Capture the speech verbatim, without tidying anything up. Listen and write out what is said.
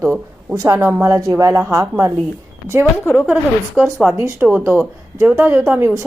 उषानं आम्हाला जेवायला हाक मारली. जेवण खरोखरच रुचकर, स्वादिष्ट होतं. जेवता जेवता मी उषा.